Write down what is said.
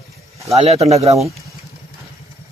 లాల్యాతండ గ్రామం.